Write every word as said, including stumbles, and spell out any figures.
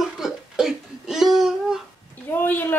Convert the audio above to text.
Jag gillar.